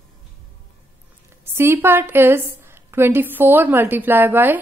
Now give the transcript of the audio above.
C part is 24 multiplied by